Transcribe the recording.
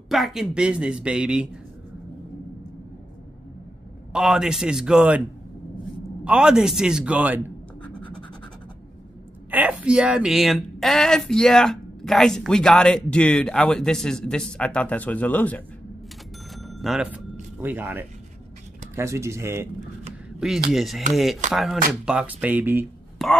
Back in business, baby. Oh, this is good. Oh, this is good. F yeah, man. F yeah. Guys, we got it, dude. I thought that was a loser. Not a... We got it. Guys, we just hit. We just hit 500 bucks, baby.